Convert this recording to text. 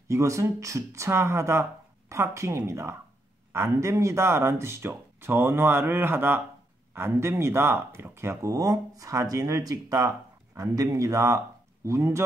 이것은 주차하다, parking입니다. 안 됩니다 라는 뜻이죠. 전화를 하다, 안 됩니다. 이렇게 하고 사진을 찍다, 안 됩니다. 운전.